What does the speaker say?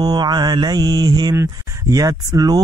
عليهم.